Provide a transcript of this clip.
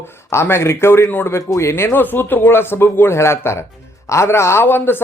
ಆಮ್ಯಾಗ ರಿಕವರಿ ನೋಡಬೇಕು, ಏನೇನೋ ಸೂತ್ರಗಳ ಸಬೂಬುಗಳು ಹೇಳತ್ತಾರ. ಆದ್ರೆ ಆ ಒಂದು.